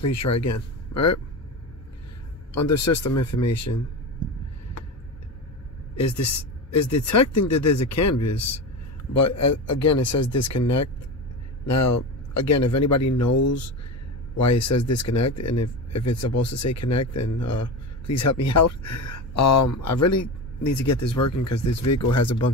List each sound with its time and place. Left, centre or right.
0.0 s speech: left
2.7 s speech: left
6.8 s speech: left